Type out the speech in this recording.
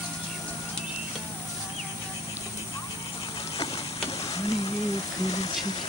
হারিয়ে ফেলেছি।